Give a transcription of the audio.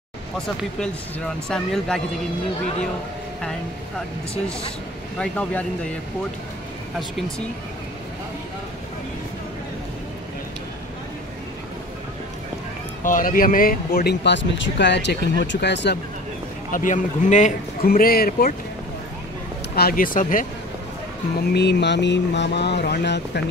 What's up people, this is Ron Samuel back with again new video, and this is right now we are in the airport, as you can see. और अभी हमें boarding pass मिल चुका है, checking हो चुका है सब। अभी हम घूम रहे हैं एयरपोर्ट। आगे सब है, मम्मी, मामी, मामा, रौनक, तनी।